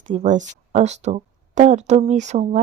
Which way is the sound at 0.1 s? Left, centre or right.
Right.